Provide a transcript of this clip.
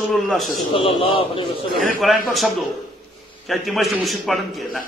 اللہ صلی اللہ علیہ وسلم۔ یعنی قرآن پاک سپدو۔ کیٛازِ تِم ٲسۍ نہٕ وٕچھِتھ پران کینٛہہ، نہ۔